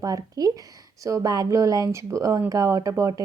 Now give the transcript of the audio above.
పార్క్కి. సో బ్యాగ్లో లంచ్ ఇంకా వాటర్ బాటిల్.